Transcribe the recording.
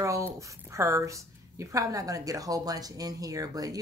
Purse. You're probably not going to get a whole bunch in here, but you